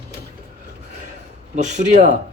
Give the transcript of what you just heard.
뭐 술이야.